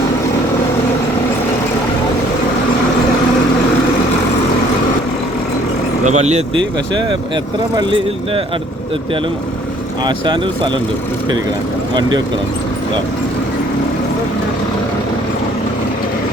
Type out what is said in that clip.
പള്ളി എത്തി. പക്ഷേ എത്ര പള്ളീന്റെ അടുത്ത് എത്തിയാലും ആശാന്റെ ഒരു സ്ഥലമുണ്ട് നിസ്കരിക്കണം, വണ്ടി വെക്കണം. ഇതാ.